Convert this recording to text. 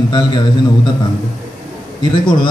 Que a veces nos gusta tanto. Y recordar.